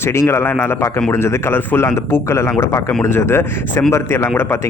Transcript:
செடிங்களெல்லாம் என்னால் பார்க்க முடிஞ்சது. கலர்ஃபுல் அந்த பூக்கள் எல்லாம் கூட பார்க்க முடிஞ்சது. செம்பருத்தி எல்லாம் கூட.